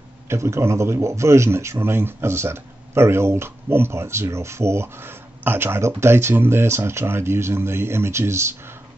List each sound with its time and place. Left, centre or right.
0.3 s a man's voice: right